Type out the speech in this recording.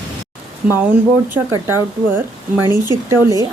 Mount बोर्डच्या कटआउटवर मणी चिकटवले.